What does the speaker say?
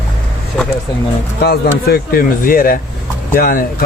Çekersen bunu gazdan söktüğümüz yere yani.